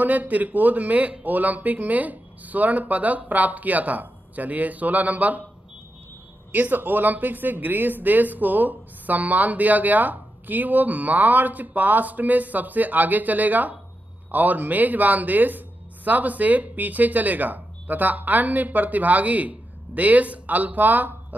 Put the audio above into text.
उन्होंने त्रिकूद में ओलंपिक में स्वर्ण पदक प्राप्त किया था। चलिए 16 नंबर, इस ओलंपिक से ग्रीस देश को सम्मान दिया गया कि वो मार्च पास्ट में सबसे आगे चलेगा और मेजबान देश सबसे पीछे चलेगा तथा अन्य प्रतिभागी देश अल्फा।